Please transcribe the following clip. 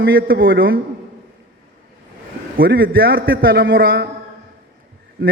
സമയത്ത് പോലും ഒരു വിദ്യാർത്ഥി തലമുറ.